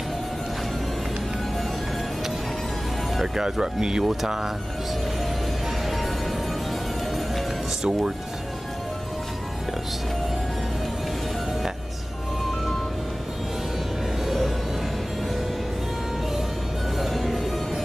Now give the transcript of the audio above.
That guys were at medieval times. Swords. Yes. Hats.